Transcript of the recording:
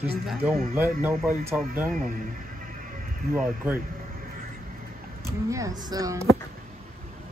Just don't let nobody talk down on you. You are great. Yeah, so.